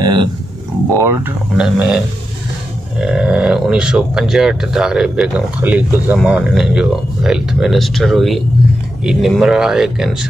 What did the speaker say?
بورڊ ان ۾ 1965 ڌاري بيگم خليق الزمان ان جو هيلٿ منسٽر هئي. هي نمرا آهي ڪينسر.